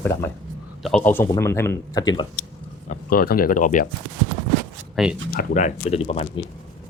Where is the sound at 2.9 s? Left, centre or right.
Left.